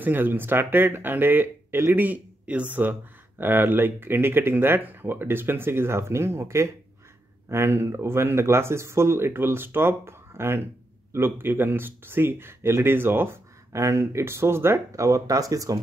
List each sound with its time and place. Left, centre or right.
0.0 s speech: right
14.9 s speech: right